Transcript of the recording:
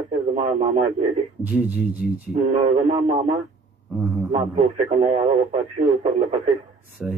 صاحب زما ماما زوی دی. جی جی جی جی. نو زما ماما، ما ترور چې کوم هغه وفات شوی پرله پسې.